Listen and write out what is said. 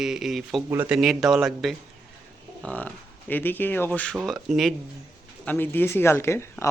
এই ফোকগুলোতে নেট দেওয়া লাগবে। এদিকে অবশ্য নেট আমি দিয়েছি কালকে।